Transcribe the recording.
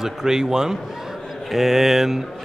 The Cray one, and